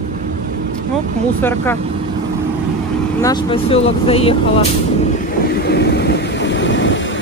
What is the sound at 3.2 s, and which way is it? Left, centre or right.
Speech, centre.